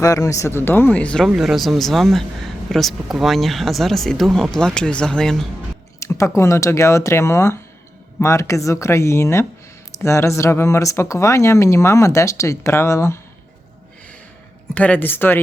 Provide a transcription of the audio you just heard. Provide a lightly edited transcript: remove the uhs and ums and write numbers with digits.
Вернуся додому і зроблю разом з вами розпакування. А зараз іду оплачую за глину. Пакуночок я отримала марки з України. Зараз зробимо розпакування. Мені мама дещо відправила. Перед історією.